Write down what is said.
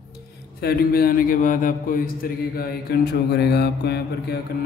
Setting पे जाने के बाद आपको इस तरीके का आइकन शो करेगा। आपको यहाँ पर क्या करना।